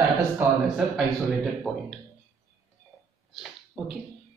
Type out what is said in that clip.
That is called as an isolated point. Okay.